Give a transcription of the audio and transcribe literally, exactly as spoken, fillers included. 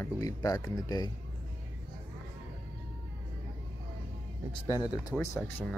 I believe, back in the day. They expanded their toy section.